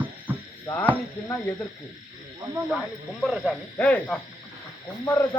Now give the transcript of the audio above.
சாமிக்குன்னா எதற்கு? சாமி கும்பிடுற சாமி. ஏய், கும்பிடுற.